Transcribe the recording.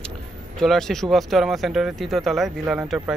চলে আসছি সুভাষ আরমা সেন্টারের তৃতীয় তলায় বিলাল এন্টারপ্রাইজ।